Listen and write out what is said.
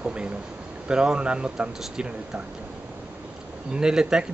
O meno, però non hanno tanto stile nel taglio. Nelle tecniche